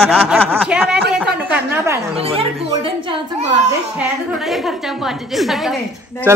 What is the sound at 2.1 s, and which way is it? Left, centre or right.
A child's voice, centre.